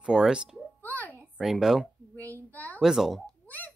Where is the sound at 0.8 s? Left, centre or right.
Left.